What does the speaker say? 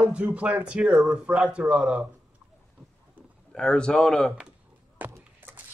Duplantier, refractor auto. Arizona.